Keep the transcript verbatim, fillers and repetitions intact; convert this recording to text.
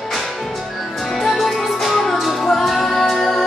Тобой сквозь полночь.